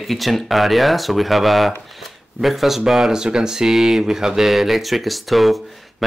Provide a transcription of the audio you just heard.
Kitchen area, so we have a breakfast bar. As you can see, we have the electric stove.